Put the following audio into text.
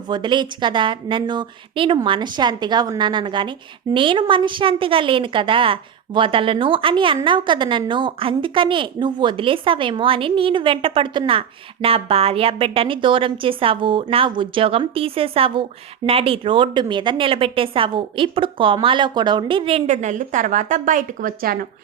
వదిలేయచ్చు కదా నన్ను, నేను మనశ్శాంతిగా ఉన్నాననగానే, నేను మనశ్శాంతిగా లేను కదా, వదలను అని అన్నావు కదా నన్ను, అందుకనే నువ్వు వదిలేసావేమో అని నేను వెంట పడుతున్నా. నా భార్య బిడ్డని దూరం చేశావు, నా ఉద్యోగం తీసేశావు, నడి రోడ్డు మీద నిలబెట్టేశావు. ఇప్పుడు కోమాలో కూడా ఉండి 2 నెలల తర్వాత బయటకు వచ్చాను.